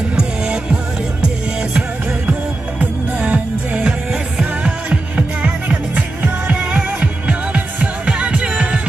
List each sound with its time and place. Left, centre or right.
0.1 s music: centre